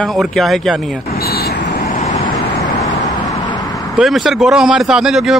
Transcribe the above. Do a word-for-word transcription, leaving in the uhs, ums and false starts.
और क्या है क्या नहीं है। तो ये मिस्टर गौरव हमारे साथ हैं जो कि।